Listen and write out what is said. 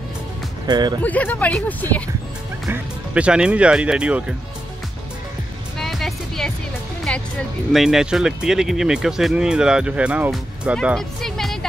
खैर। मुझे तो बड़ी खुशी है। पहचानी नहीं जा रही रेडी होके। मैं वैसे भी ऐसे ही लगती हूँ, नेचुरल भी। नहीं, नेचुरल लगती है, लेकिन ये मेकअप से नहीं ज़रा जो है ना वो ज़्यादा। लिपस्टिक मैंने।